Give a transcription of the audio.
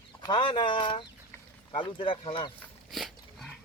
খানা কালু তেরা খানা।